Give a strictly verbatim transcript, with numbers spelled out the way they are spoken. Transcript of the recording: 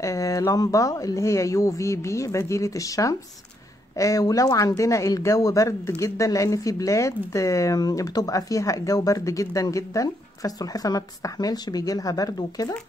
لمبة اللي هي UVB بديلة الشمس. ولو عندنا الجو برد جدا، لأن في بلاد بتبقى فيها الجو برد جدا جدا، فالسلحفة ما بتستحملش، بيجيلها برد وكده.